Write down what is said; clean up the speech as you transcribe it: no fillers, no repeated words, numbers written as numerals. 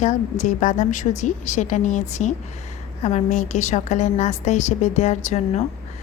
যে বাদাম সুজি সেটা নিয়েছি আমার মেয়েকে সকালের নাস্তা হিসেবে দেওয়ার জন্য।